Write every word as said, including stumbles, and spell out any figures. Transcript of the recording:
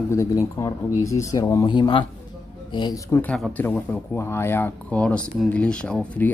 Gudagelin ka hor, ogeysiis yar oo muhiim ah. Iskuulka Haqabtire wuxuu ku hayaa course English oo free.